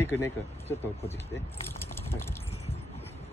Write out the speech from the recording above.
ネク、ちょっとこっち来て。はい。